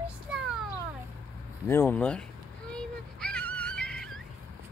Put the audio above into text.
Kuşlar. Ne onlar? Hayvan.